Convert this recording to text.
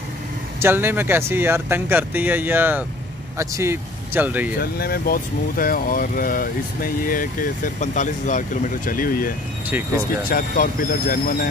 चलने में कैसी यार, तंग करती है या अच्छी चल रही है? चलने में बहुत स्मूथ है और इसमें ये है कि सिर्फ 45,000 किलोमीटर चली हुई है। ठीक हो इसकी छत और पिलर जेन्युइन है।